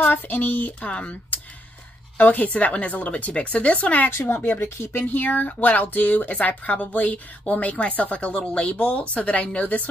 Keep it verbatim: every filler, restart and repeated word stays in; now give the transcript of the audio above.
Off any, um, oh, okay, so that one is a little bit too big. So this one I actually won't be able to keep in here. What I'll do is I probably will make myself like a little label so that I know this